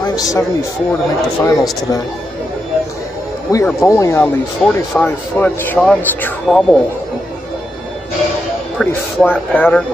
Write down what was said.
574 to make the finals today. We are bowling on the 45-foot Sean's Trouble. Pretty flat pattern.